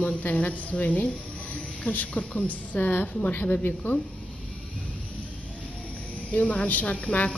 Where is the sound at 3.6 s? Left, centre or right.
Left.